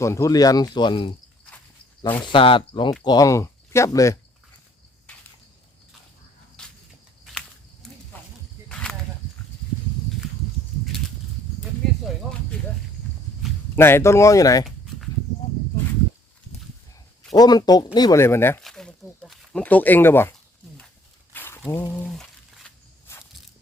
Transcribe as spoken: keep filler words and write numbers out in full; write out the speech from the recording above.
ส่วนทุเรียนส่วน ลังสาดลองกอง เพียบเลย ไหนต้นเงาะอยู่ไหน โอ้ มันตกนี่บ่เลยมันเนี่ย มันตกเองเด้อบ่ โอ้